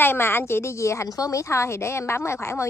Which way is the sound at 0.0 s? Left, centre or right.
Left.